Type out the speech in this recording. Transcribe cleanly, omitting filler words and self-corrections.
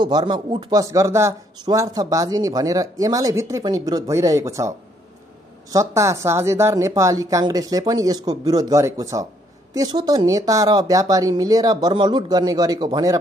भरमा उठबस गर्दा स्वार्थ बाजिने भनेर एमाले भित्रै पनि विरोध भइरहेको छ। सत्ता साझेदार नेपाली काङ्ग्रेसले पनि यसको विरोध गरेको छ। त्यसो त नेता र व्यापारी मिलेर बर्मलुट गर्ने गरेको भनेर।